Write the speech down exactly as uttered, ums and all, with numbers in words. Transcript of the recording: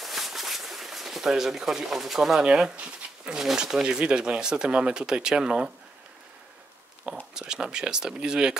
Tutaj jeżeli chodzi o wykonanie, nie wiem, czy to będzie widać, bo niestety mamy tutaj ciemno. O, coś nam się stabilizuje.